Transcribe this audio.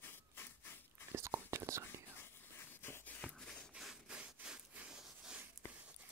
Escucha el sonido.